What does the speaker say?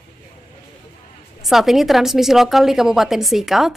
Saat ini transmisi lokal di Kabupaten Sikka.